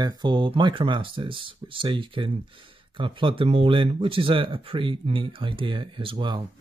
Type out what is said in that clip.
For MicroMasters, so you can kind of plug them all in, which is a pretty neat idea as well.